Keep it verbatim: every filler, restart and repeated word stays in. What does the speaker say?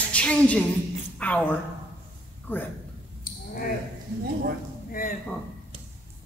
Changing our grip. All right. Huh.